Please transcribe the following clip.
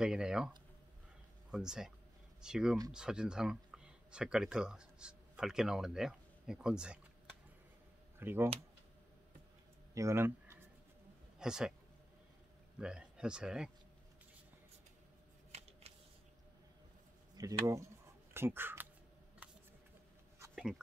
곤색이네요. 곤색. 지금 사진상 색깔이 더 밝게 나오는데요. 곤색. 그리고 이거는 회색. 네, 회색. 그리고 핑크. 핑크.